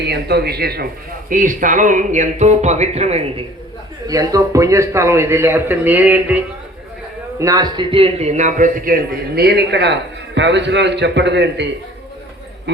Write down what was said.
ఎంతో విశేషం. ఈ స్థలం ఎంతో పవిత్రమైంది, ఎంతో పుణ్యస్థలం ఇది. లేకపోతే నేనేంటి, నా స్థితి ఏంటి, నా బ్రతికేంటి, నేను ఇక్కడ ప్రవచనాలు చెప్పడం ఏంటి?